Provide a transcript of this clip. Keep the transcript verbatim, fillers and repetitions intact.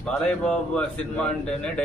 Balayya Babu cinema అంటేనే.